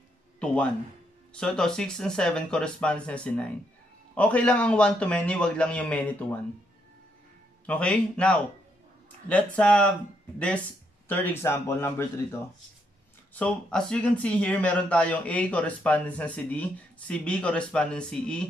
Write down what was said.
to 1. So ito, 6 and 7 correspondence na si 9. Okay lang ang 1 to many, wag lang yung many to 1. Okay? Now, let's have this third example, number 3 to. So, as you can see here, meron tayong A correspondence na si D, si B correspondence si E,